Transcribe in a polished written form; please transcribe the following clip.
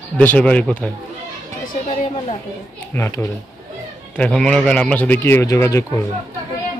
দেশের বাড়ি কোথায়? দেশের বাড়ি আমার নাটোরে। নাটোরে। তো এখন মনে করেন আপনার সাথে কীভাবে যোগাযোগ করবে?